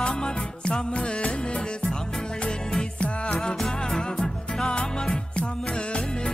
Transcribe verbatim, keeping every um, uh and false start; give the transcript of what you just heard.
තාමත් සමනල සමය නිසා තාමත් සමනල.